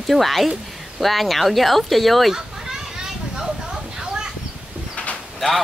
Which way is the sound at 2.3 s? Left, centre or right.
Centre.